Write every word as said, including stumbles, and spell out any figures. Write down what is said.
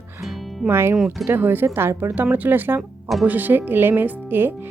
মায়ের মূর্তিটা হয়েছে। তারপরে তো আমরা চলে আসলাম অবশেষে L M S A.